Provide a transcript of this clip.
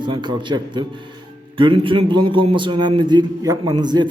Kalkacaktır. Görüntünün bulanık olması önemli değil. Yapmanız yeterli.